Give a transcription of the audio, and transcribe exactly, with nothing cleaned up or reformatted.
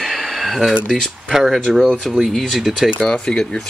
Uh, these power heads are relatively easy to take off. You got your